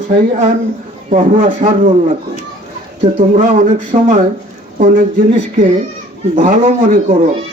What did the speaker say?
শাইআন ওয়া হুয়া শাররুল লাকুম, যে তোমরা অনেক সময় অনেক জিনিসকে ভালো মনে করো।